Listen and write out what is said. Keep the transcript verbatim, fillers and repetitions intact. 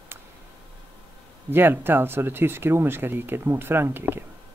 Hjälpte alltså det tysk-romerska riket mot Frankrike.